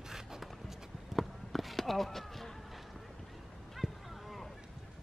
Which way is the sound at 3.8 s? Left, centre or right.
Centre.